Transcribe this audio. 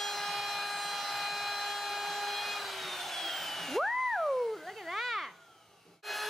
Woo! Look at that!